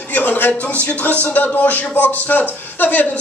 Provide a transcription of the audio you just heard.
Ihren Rettungsgedrissen da durchgeboxt hat. Da werden